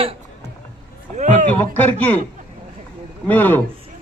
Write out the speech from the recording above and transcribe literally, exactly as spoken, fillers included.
ప్రతి ఒక్కరికి మీరు.